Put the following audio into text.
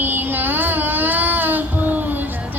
ना।